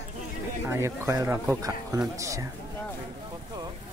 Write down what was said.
Ia coil-rangko ka·kon on·tisa.